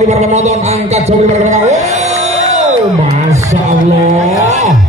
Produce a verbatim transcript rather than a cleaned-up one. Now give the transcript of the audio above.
Para penonton, angkat jauh para belakang. Wow, masya Allah.